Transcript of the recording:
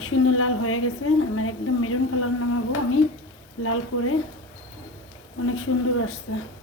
সুন্দর লাল হয়ে গেছে। আমার একদম মেরুন কালার নামাবো আমি লাল করে, অনেক সুন্দর আসছে।